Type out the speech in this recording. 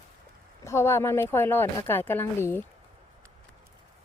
เพราะว่ามันไม่ค่อยร้อนอากาศกำลังดี